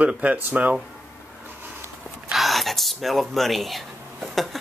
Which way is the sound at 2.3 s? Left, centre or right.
Centre.